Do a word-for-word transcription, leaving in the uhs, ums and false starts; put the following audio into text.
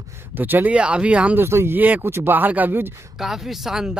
तो चलिए अभी हम दोस्तों ये है कुछ बाहर का व्यूज, काफ़ी शानदार।